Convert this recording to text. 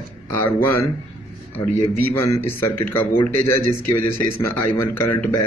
R1 और ये V1 इस सर्किट का वोल्टेज है जिसकी वजह से इसमें I1 current बह।